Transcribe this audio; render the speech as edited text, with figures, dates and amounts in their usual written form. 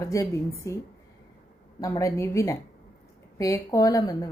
RJ Binsi നമ്മുടെ നിവിനെ പേക്കോലം എന്ന്